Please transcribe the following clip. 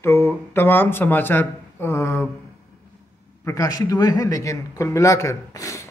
तो तमाम समाचार प्रकाशित हुए हैं, लेकिन कुल मिलाकर।